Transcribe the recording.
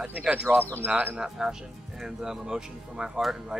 I think I draw from that and that passion and emotion from my heart and writing.